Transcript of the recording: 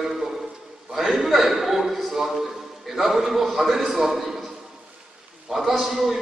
ると倍ぐらい大きく育って、枝ぶりも派手に育っています。私を